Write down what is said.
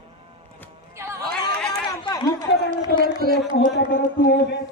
मुक्त करण्याचा प्रयत्न होता, परंतु.